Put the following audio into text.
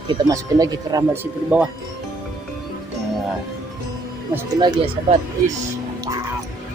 Kita masukin lagi keramba di situ di bawah. Nah, masukin lagi ya sahabat. Is, mantap.